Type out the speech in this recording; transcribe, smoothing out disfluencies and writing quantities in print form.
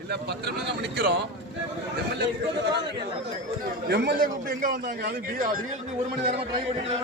இல்ல, 10 நிமிஷம் நம்ம நிக்கிறோம். எம்எல்ஏ கூப்பிட்டு எங்க வந்தாங்க? அது டிஎஸ்பி ஒரு மணி நேரமா ட்ரை பண்ணிட்டு.